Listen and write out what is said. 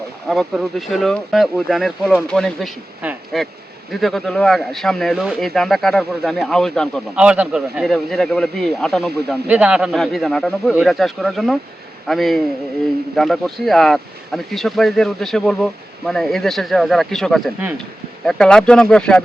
আবাদ করার উদ্দেশ্য হলো ওই ধানের ফলন অনেক বেশি। এক দ্বিতীয় কথা হলো সামনে এলো এই ধানটা কাটার পরে যে আমি আউশ ধান করবো, আবার ধান করবেন, হ্যাঁ। যেটাকে বলে B98 ধান। বি ধান 98। হ্যাঁ, বি ধান 98, ওইটা চাষ করার জন্য আমি এই ধানটা করছি। আর আমি কৃষক ভাইদের উদ্দেশ্যে বলবো, মানে এই দেশের যারা কৃষক আছেন, একটা লাভজনক ব্যবসা।